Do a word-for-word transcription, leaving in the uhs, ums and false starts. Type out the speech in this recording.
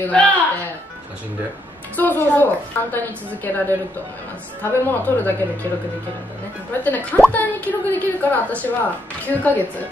があって。写真で。そうそうそう、簡単に続けられると思います。食べ物取るだけで記録できるんだね。こうやってね、簡単に記録できるから、私はきゅうかげつ。